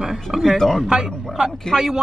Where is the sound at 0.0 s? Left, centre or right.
Centre.